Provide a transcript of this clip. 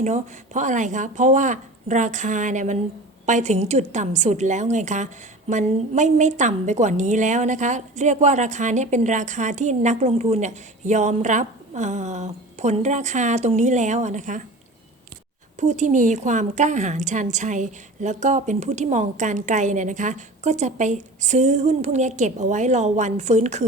เนาะเพราะอะไรคะ เพราะว่าราคาเนี่ยมันไปถึงจุดต่ำสุดแล้วไงคะ มันไม่ต่ำไปกว่านี้แล้วนะคะ เรียกว่าราคาเนี่ยเป็นราคาที่นักลงทุนเนี่ยยอมรับ ผลราคาตรงนี้แล้วนะคะ ผู้ที่มีความกล้าหาญชาญชัย แล้วก็เป็นผู้ที่มองการไกลเนี่ยนะคะ ก็จะไปซื้อหุ้นพวกนี้เก็บเอาไว้รอวันฟื้นคืน